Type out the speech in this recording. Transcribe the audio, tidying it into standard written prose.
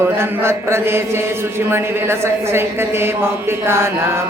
దన్వత్ప్రదేశే సుషిమణివిలసత్సైకతే మౌక్తికానాం.